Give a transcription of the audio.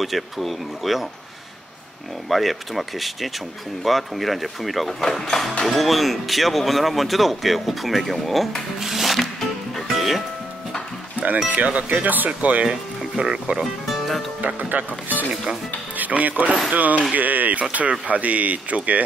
제품이고요. 뭐 말이 애프터마켓이지 정품과 동일한 제품이라고 봐요. 이 부분, 기아 부분을 한번 뜯어볼게요. 고품의 경우 여기 나는 기아가 깨졌을 거에 한 표를 걸어. 나도. 깔깍깔깍 했으니까. 시동이 꺼졌던 게 throttle body 쪽에.